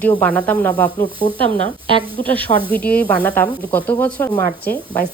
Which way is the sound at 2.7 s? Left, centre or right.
Centre.